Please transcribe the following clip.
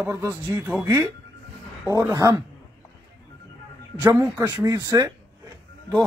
जबरदस्त जीत होगी और हम जम्मू कश्मीर से दो।